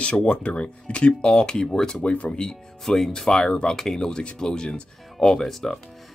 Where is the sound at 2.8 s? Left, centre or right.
Centre.